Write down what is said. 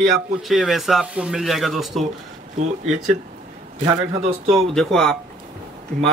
आपको चाहिए वैसा आपको मिल जाएगा दोस्तों। तो ये चीज ध्यान रखना दोस्तों। देखो आप।